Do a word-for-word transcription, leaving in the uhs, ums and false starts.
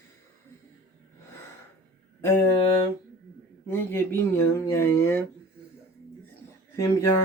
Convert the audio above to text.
Ee, ne diye bilmiyorum yani. Film.